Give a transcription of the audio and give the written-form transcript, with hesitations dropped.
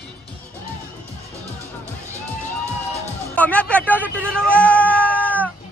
Petrol सुट्टी.